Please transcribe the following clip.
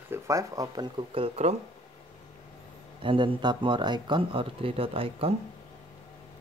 Flip 5, open Google Chrome and then tap more icon or three dot icon.